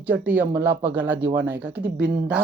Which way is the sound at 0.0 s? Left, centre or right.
Centre.